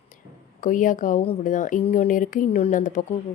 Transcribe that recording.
கொய்யாக்காவும் அப்படி தான், இங்கே ஒன்று இருக்குது, இன்னொன்று அந்த பக்கம்.